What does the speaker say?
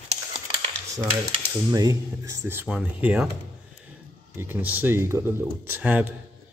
So for me, it's this one here. You can see you've got the little tab.